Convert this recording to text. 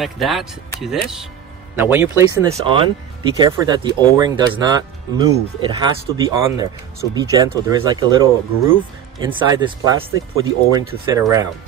Connect that to this. Now, when you're placing this on, be careful that the O-ring does not move. It has to be on there. So be gentle. There is like a little groove inside this plastic for the O-ring to fit around.